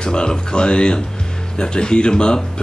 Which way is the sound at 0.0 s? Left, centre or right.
Left.